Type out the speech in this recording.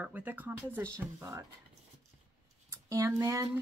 With a composition book. And then